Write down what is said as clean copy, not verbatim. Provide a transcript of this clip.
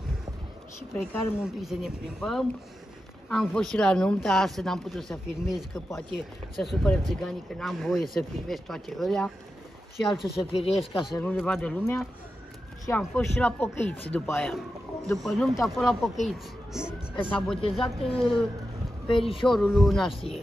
Și plecarăm un pic să ne plimbăm. Am fost și la nuntă, astăzi n-am putut să filmez, că poate să supără țiganii că n-am voie să filmez toate alea și alții să firesc ca să nu le vadă lumea. Și am fost și la pocăiți după aia. După nuntă am fost la pocăiți. S-a botezat verișorul lui Nastie.